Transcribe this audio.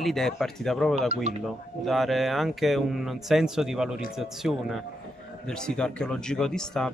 L'idea è partita proprio da quello, dare anche un senso di valorizzazione del sito archeologico di Stabiae.